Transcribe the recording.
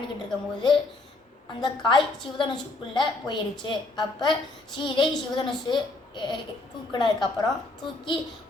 இருக்கும்போது அந்த காய் சிவதனுசுக்குள்ளே போயிருச்சு. அப்போ சீதை சிவதனுசு தூக்குனதுக்கப்புறம் தூக்கி.